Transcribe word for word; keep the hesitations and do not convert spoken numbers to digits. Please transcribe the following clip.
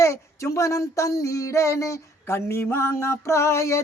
ചുംബനം തന്നിടണേ, കണ്ണിമാങ്ങ പ്രായ.